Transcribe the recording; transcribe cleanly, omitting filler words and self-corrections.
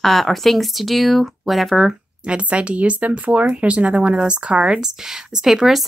or things to do, whatever I decide to use them for. Here's another one of those cards. This paper is